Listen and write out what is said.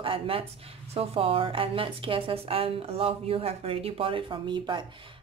Add Maths. So for Add Maths KSSM, a lot of you have already bought it from me, but